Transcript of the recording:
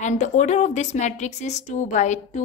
And the order of this matrix is 2 by 2.